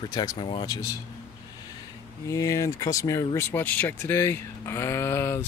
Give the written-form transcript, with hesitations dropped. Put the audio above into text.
Protects my watches. And customary wristwatch check today. The